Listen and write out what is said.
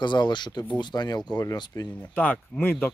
Казали, що ти був у стані алкогольного сп'яніння. Так, ми.